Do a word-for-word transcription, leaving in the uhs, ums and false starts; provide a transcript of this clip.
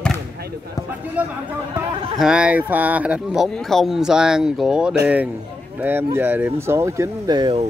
Hai pha đánh bóng không sang của Điền đem về điểm số chín đều.